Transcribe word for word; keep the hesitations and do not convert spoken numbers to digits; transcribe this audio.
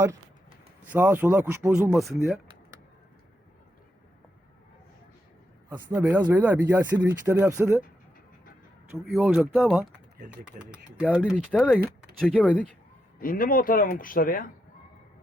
Sağa sola kuş bozulmasın diye. Aslında beyaz beyler bir gelseydi, bir iki tane yapsaydı çok iyi olacaktı ama Gelecek gelecek şimdi. geldi bir iki tane de çekemedik. İndi mi o tarafın kuşları ya?